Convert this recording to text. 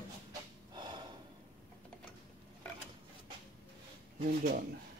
And done.